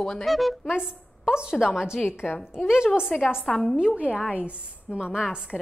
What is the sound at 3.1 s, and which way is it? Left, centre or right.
Speech, centre.